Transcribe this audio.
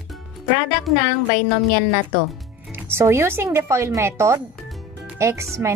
Product ng binomial na to. So, using the FOIL method, x minus